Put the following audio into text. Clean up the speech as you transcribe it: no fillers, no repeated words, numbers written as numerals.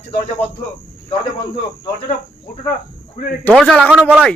দরজা বন্ধ, দরজা বন্ধ, দরজাটা গোটাটা খুলে রেখে দরজা লাগানো বলাই।